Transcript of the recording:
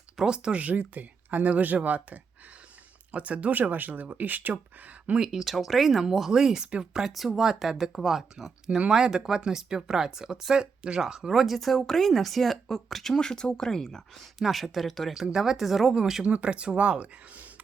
Просто жити, а не виживати. Оце дуже важливо. І щоб ми, інша Україна, могли співпрацювати адекватно. Немає адекватної співпраці. Оце жах. Вроді це Україна, всі кричимо, що це Україна, наша територія. Так давайте зробимо, щоб ми працювали.